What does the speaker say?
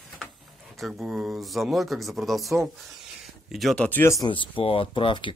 Как бы за мной, как за продавцом, идет ответственность по отправке.